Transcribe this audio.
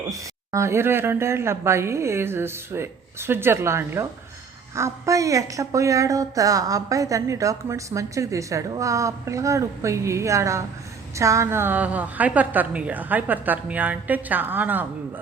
22 ఏళ్ళ అబ్బాయి స్విట్జర్లాండ్లో. ఆ అబ్బాయి ఎట్లా పోయాడో, ఆ అబ్బాయి అన్ని డాక్యుమెంట్స్ మంచిగా తీశాడు. ఆ పిల్లగాడు పోయి ఆడ చాలా హైపర్ థర్మియా అంటే చాలా.